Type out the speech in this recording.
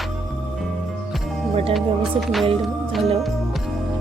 Butter व्यवस्थित melt झालं.